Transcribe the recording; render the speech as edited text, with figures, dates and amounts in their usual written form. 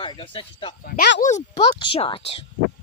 All right, go set your stop sign. That was buckshot.